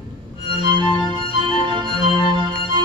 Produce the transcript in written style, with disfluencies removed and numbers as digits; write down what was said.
(no speech)